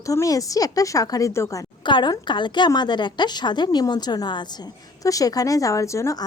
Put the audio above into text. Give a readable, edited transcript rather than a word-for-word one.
প্রথমে এসেছি একটা শাঁখারির দোকান, কারণ কালকে আমাদের একটা স্বাদের নিমন্ত্রণ আছে। তো সেখানে যাওয়ার জন্য।